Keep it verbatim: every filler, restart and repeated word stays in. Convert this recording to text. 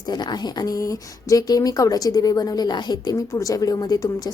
आहे आणि जे काही मी कवड्याचे दिवे बनवलेले आहेत ते मी पुढच्या व्हिडिओमध्ये तुमच्या.